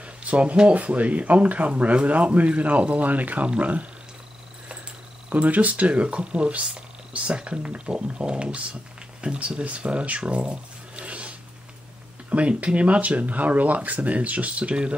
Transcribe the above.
So I'm hopefully on camera, without moving out of the line of camera, going to just do a couple of second buttonholes into this first row. I mean, can you imagine how relaxing it is just to do